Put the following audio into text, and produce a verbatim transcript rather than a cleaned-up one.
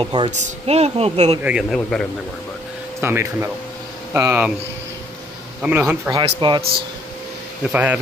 Parts, yeah, well, they look, again, they look better than they were, but it's not made from metal. Um, I'm gonna hunt for high spots. If I have